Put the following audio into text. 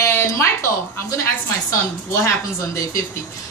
And Michael, I'm gonna ask my son what happens on day 50.